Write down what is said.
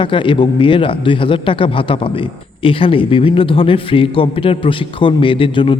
টাকা এবং মেয়েরা 2000 টাকা ভাতা পাবে। এখানে বিভিন্ন ধরনের ফ্রি কম্পিউটার প্রশিক্ষণ মেয়েদের জন্য।